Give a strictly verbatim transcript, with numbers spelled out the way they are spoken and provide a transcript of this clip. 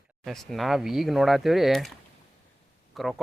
S, ನಾವು ಈಗ ನೋಡತ್ತೀವಿ ರೀ. ಕ್ರೊಕೊ.